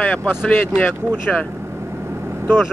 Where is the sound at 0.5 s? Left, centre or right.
Left.